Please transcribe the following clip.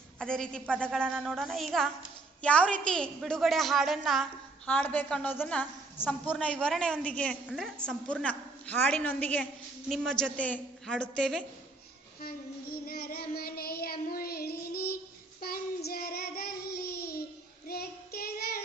ಅದೇ ರೀತಿ ಪದಗಳನ್ನು ನೋಡೋಣ. ಈಗ ಯಾವ ರೀತಿ ಬಿಡುಗಡೆ ಹಾಡನ್ನು ಹಾಡಬೇಕನ್ನೋದನ್ನು ಸಂಪೂರ್ಣ ವಿವರಣೆಯೊಂದಿಗೆ, ಅಂದರೆ ಸಂಪೂರ್ಣ ಹಾಡಿನೊಂದಿಗೆ ನಿಮ್ಮ ಜೊತೆ ಹಾಡುತ್ತೇವೆ. ಹಂಗಿನರಮನೆಯ ಮುಳ್ಳಿನಿ ಪಂಜರದಲ್ಲಿ ರೆಕ್ಕೆಗಳ.